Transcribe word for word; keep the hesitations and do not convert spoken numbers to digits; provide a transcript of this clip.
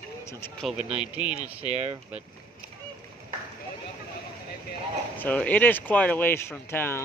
Since COVID nineteen is here, but so it is quite a ways from town.